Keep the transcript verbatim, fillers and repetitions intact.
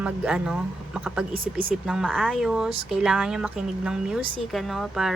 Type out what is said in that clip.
Mag ano, makapag-isip-isip ng maayos. Kailangan niya makinig ng music, ano, para